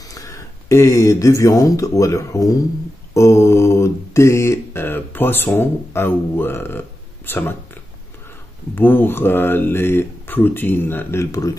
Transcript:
Et des viandes ولحوم، ou des poissons أو سمك، pour les protéines للبروتين.